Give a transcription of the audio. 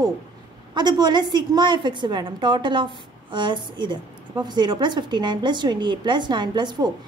4. അതുപോലെ sigma F X വേണം, total of ഇത്. അപ്പോൾ 0 plus 59 plus 28 plus 9 plus 4.